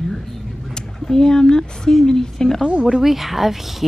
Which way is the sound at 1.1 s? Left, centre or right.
Centre.